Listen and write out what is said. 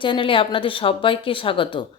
চ্যানেলে আপনাদের সবাইকে স্বাগত।